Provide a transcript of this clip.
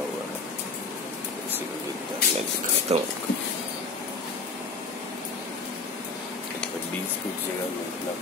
हुआ है, उसी को देखते हैं, मैं दिखाता हूँ आपको। 20 फीट जगह में इतना।